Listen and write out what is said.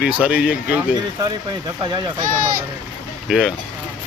સારી છે કે કેવી રીતે? કામગીરી સારી, પણ ધક્કા જાજા ખાય છે અમારા ઘરે. હે.